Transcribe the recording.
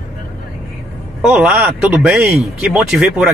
Olá, tudo bem? Que bom te ver por aqui.